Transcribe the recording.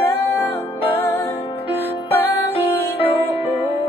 Salamat, Panginoon.